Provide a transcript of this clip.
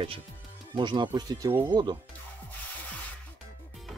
Можно опустить его в воду.